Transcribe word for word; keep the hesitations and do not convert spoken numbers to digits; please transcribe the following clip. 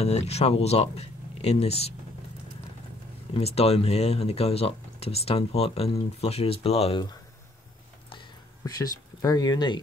And then it travels up in this in this dome here, and it goes up to the standpipe and flushes below, which is very unique.